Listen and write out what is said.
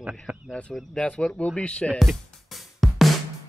That's what will be said.